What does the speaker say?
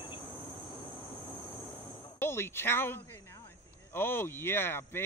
Holy cow. Okay, now I see it. Oh yeah, baby.